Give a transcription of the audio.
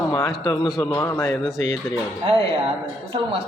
மாஸ்டர்னு சொல்லுவான், ஆனால் எதுவும் செய்ய தெரியாது. ஏய், அது குசல.